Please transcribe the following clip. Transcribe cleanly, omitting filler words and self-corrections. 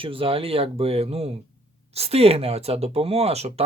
Чи взагалі якби, ну, встигне оця допомога, щоб там.